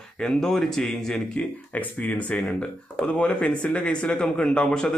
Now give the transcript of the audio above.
എന്തോ ഒരു ചേഞ്ച് എനിക്ക് എക്സ്പീരിയൻസ് ചെയ്യുന്നുണ്ട്. അതുപോലെ പെൻസിലിന്റെ കേസിലൊക്കെ നമുക്ക് ഉണ്ടാവും, പക്ഷെ അത്.